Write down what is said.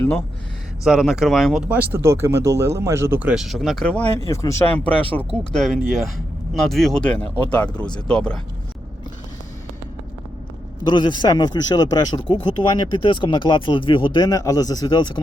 Зараз накриваємо, от бачите, доки ми долили, майже до кришечок. Накриваємо і включаємо pressure cook, де він є, на 2 години. Отак, друзі, добре. Друзі, все, ми включили pressure cook, готування під тиском, наклацали 2 години, але засвітилася.